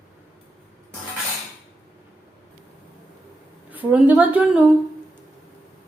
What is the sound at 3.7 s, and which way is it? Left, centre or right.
Speech, centre.